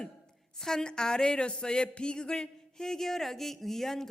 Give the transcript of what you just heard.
산 아래로서의 비극을 해결하기 위한.